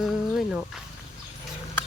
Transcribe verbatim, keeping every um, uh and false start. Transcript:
ยเนาะ